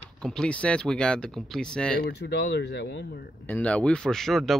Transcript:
Complete sets, we got the complete set. They were $2 at Walmart. And we for sure double.